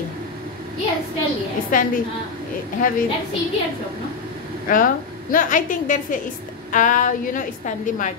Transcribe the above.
Yes, Stanley. Yeah. Stanley. Have it. That's Indian shop, no? Oh no, I think there's a Stanley Market.